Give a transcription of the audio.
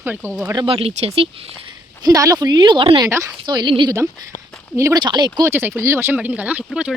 వాడికి water bottle ఇచ్చేసి, దారిలో ఫుల్ వాటర్ ఉన్నాయంట. సో వెళ్ళి నీళ్ళు చూద్దాం. నీళ్ళు కూడా చాలా ఎక్కువ వచ్చేసాయి, ఫుల్ వర్షం పడింది కదా. ఇప్పుడు కూడా చూడండి.